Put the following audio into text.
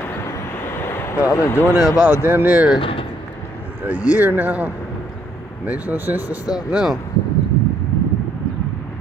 I've been doing it about damn near a year now. Makes no sense to stop now.